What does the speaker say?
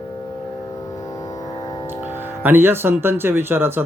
आणि या संतांच्या विचाराचा.